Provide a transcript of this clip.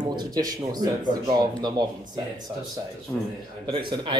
More traditional sense rather than the modern sense, I'd say. But it's an